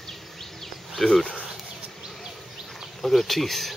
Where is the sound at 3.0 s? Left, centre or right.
Centre.